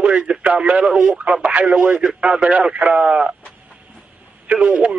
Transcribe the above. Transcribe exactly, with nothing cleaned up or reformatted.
Way jirtaa, meelo lagu kala baxayna way jirtaa. Dagaalkana siduu u.